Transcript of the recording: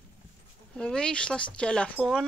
Вийшла з телефона.